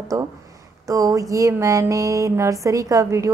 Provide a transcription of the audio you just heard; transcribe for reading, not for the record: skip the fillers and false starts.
तो ये मैंने नर्सरी का वीडियो।